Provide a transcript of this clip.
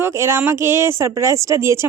হোক, এরা আমাকে সারপ্রাইজটা দিয়েছে।